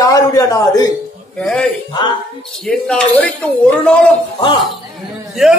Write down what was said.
யாருடைய நாடு? இந்நாள் வரைக்கும் ஒரு நாளும்.